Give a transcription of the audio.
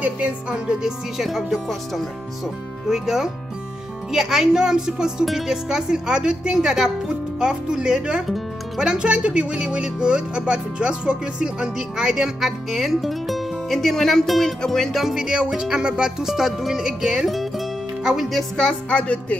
Depends on the decision of the customer. So here we go. Yeah, I know I'm supposed to be discussing other things that I put off to later, but I'm trying to be really, really good about just focusing on the item at hand. And then when I'm doing a random video, which I'm about to start doing again, I will discuss other things.